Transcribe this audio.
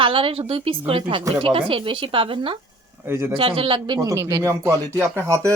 কালারের দুই পিস করে থাকবে, ঠিক আছে, এর বেশি পাবেন না। এই যে দেখেন যার লাগবে নিয়ে নেবেন। কত প্রিমিয়াম কোয়ালিটি, আপনি হাতে।